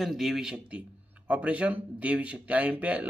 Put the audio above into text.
Devi Shakti, operation Devi Shakti IMP.